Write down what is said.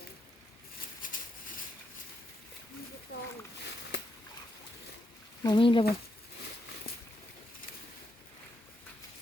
บ่มีแล้วบ่